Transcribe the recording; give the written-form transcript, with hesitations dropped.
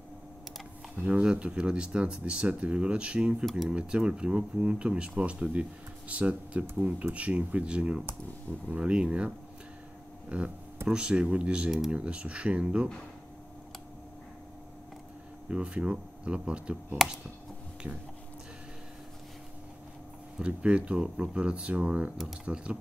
Abbiamo detto che la distanza è di 7,5, quindi mettiamo il primo punto, mi sposto di 7,5, disegno una linea, proseguo il disegno. Adesso scendo, arrivo fino alla parte opposta. Ok, ripeto l'operazione da quest'altra.